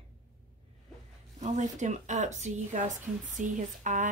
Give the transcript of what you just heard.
I'll lift him up so you guys can see his eye.